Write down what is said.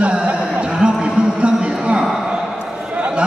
在场上比分3比2。